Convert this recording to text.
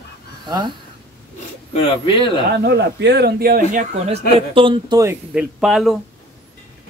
¿Ah? Con la piedra. Ah, no, la piedra. Un día venía con este tonto del palo.